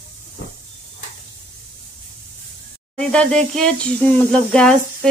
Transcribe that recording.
इधर देखिए मतलब गैस पे।